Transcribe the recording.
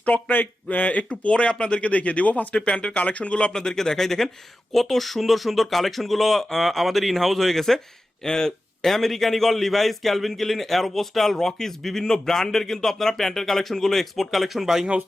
স্টকটা একটু পরে আপনাদেরকে দেখিয়ে দিব। ফার্স্টে প্যান্টের কালেকশনগুলো আপনাদেরকে দেখাই। দেখেন কত সুন্দর সুন্দর কালেকশনগুলো আমাদের ইনহাউস হয়ে গেছে। American Eagle, Levi's, Calvin Klein, Aeropostale, Rockies, বিভিন্ন ব্র্যান্ডের কিন্তু আপনারা প্যান্টের কালেকশনগুলো export collection buying house.